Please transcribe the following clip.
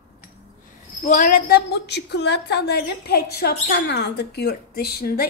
Bu arada bu çikolataları Pet Shop'tan aldık yurt dışında.